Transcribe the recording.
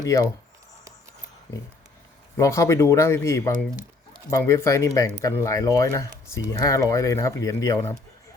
เดียว นี่ ลองเข้าไปดูนะพี่ๆบางเว็บไซต์นี่แบ่งกันหลายร้อยนะ400-500เลยนะครับเหรียญเดียวนะครับ